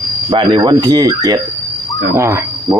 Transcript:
บาดนี้วันที่ 7 ครับ